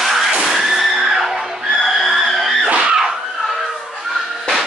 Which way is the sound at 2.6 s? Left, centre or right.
Right.